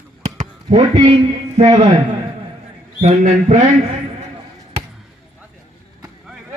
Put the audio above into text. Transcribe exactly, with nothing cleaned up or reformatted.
Fourteen seven Kannan friends.